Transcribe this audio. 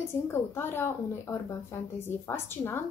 În căutarea unui urban fantasy fascinant.